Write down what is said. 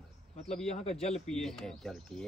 मतलब यहाँ का जल पिए हैं। जल पिए।